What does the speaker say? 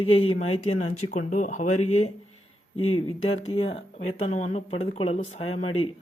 ಈ ಮಾಹಿತಿಯನ್ನು ಹಂಚಿಕೊಂಡು ಅವರಿಗೆ ಈ ವಿದ್ಯಾರ್ಥಿಯ ವೇತನವನ್ನು ಪಡೆದುಕೊಳ್ಳಲು ಸಹಾಯ ಮಾಡಿ.